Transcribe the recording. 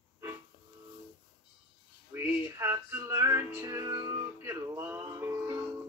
We have to learn to get along.